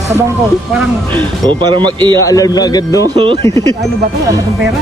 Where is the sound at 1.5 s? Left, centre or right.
Centre.